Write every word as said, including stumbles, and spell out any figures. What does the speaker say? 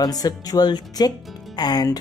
Conceptual check and